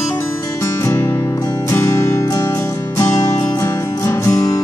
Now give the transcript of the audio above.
(no speech)